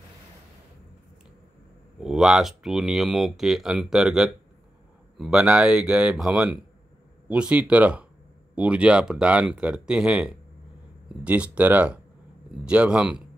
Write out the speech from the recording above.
वास्तु नियमों के अंतर्गत बनाए गए भवन उसी तरह ऊर्जा प्रदान करते हैं जिस तरह जब हम।